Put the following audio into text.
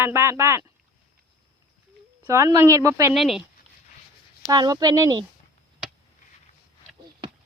านบ้านบ้าน สอนบางเฮ็ดบ่เป็นได้นี่ บ้านบ่เป็นได้นี่